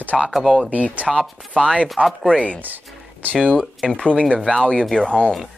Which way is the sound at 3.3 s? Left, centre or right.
Centre.